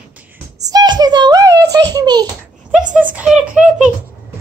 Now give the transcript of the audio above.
Seriously though, where are you taking me? This is kind of creepy.